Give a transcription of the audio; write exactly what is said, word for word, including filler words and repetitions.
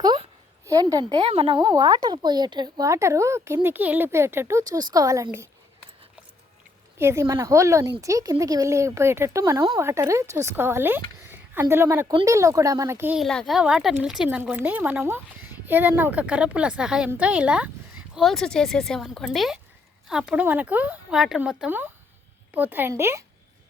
ఏంటంటే మనము water పోయేట water కిందికి వెళ్ళిపోయేటట్టు చూసుకోవాలండి. ఇది మన హోల్లో నుంచి కిందికి వెళ్ళిపోయేటట్టు మనం వాటరు చూసుకోవాలి. అందులో మన కుండీల్లో కూడా మనకి ఇలాగా వాటర్ నిలిచిందనుకోండి, మనము ఏదన్నా ఒక కర్రపుల్ల సహాయంతో ఇలా హోల్స్ చేసేసామనుకోండి, అప్పుడు మనకు వాటర్ మొత్తము పోతాయండి.